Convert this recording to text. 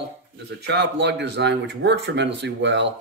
There's a chopped lug design, which works tremendously well.